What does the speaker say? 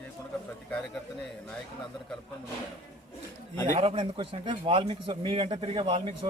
చేయకుండా ప్రతి కార్యకర్తని, నాయకుని అందరిని కలుపుకొని ముందుకు పోయినాం. ఈ ఆరోపణ ఎందుకు వచ్చిందంటే వాల్మీకి మీ వెంట తిరిగే వాల్మీకి.